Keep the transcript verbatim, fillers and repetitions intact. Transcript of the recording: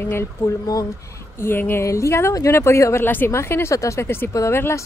En el pulmón y en el hígado. Yo no he podido ver las imágenes, otras veces sí puedo verlas.